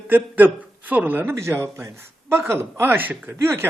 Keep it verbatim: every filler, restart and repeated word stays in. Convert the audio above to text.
Dıp dıp sorularını bir cevaplayınız. Bakalım A şıkkı diyor ki